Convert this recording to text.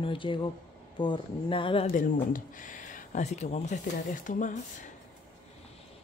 No llego por nada del mundo. Así que vamos a estirar esto más.